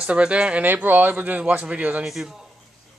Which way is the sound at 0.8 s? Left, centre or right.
Right.